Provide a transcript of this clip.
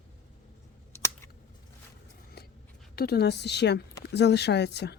Тут у нас ще залишається.